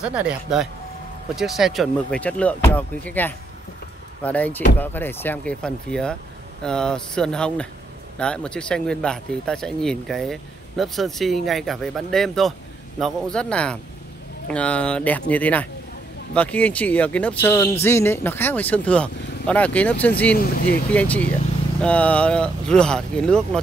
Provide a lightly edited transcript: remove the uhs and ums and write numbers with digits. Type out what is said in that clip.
Rất là đẹp đây. Một chiếc xe chuẩn mực về chất lượng cho quý khách hàng. Và đây anh chị có thể xem cái phần phía sườn hông này. Đấy, một chiếc xe nguyên bản thì ta sẽ nhìn cái lớp sơn xi ngay cả về ban đêm thôi, nó cũng rất là đẹp như thế này. Và khi anh chị cái lớp sơn zin ấy nó khác với sơn thường. Đó là cái lớp sơn zin thì khi anh chị rửa thì nước nó.